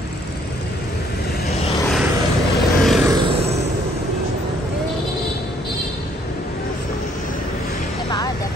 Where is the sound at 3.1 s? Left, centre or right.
Centre.